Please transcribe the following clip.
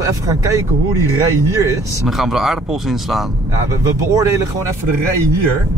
Even gaan kijken hoe die rij hier is. En dan gaan we de aardappels inslaan. Ja, we beoordelen gewoon even de rij hier.